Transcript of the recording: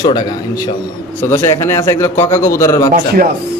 টাকা ইনশাআল্লাহ। সো দর্শক, এখানে আছে একটা ককা কবুতরের বাচ্চা। বাসিরাজ।